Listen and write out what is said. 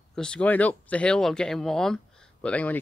Because going up the hill, I'm getting warm, but then when you